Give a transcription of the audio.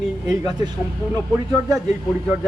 এই গাছের সম্পূর্ণ পরিচর্যা, যেই পরিচর্যা।